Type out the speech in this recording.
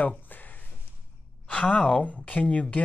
So how can you get